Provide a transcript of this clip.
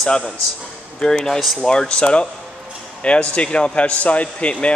7s. Very nice large setup. As you take it down the passenger side, paint